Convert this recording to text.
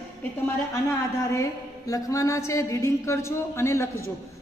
એ તમારે આના આધારે લખવાના છે. રીડિંગ કરજો અને લખજો.